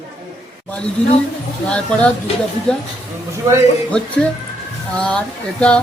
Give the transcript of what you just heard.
বালিজুড়ি রায়পাড়ার দুর্গাপূজা হচ্ছে, আর এটা।